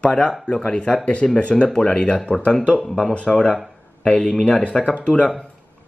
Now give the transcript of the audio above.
Para localizar esa inversión de polaridad. Por tanto, vamos ahora a eliminar esta captura.